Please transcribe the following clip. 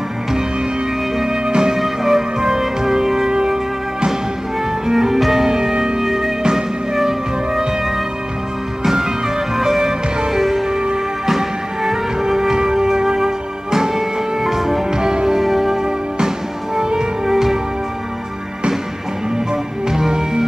(no speech)